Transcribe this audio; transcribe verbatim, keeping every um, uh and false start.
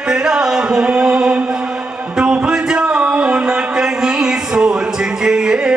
तेरा हूँ, डूब जाऊं न कहीं सोच के ये।